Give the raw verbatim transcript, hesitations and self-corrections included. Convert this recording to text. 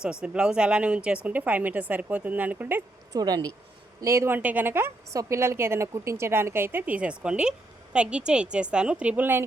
వస్తుంది. బ్లౌజ్ అలానే ఉంచేసుకుంటే five metres సరిపోతుంది అనుకుంటే చూడండి, లేదు అంటే కనుక సో పిల్లలకి ఏదైనా కుట్టించడానికి అయితే తీసేసుకోండి, తగ్గించే ఇచ్చేస్తాను. Triple nine.